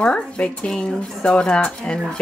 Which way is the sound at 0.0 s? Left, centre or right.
Centre.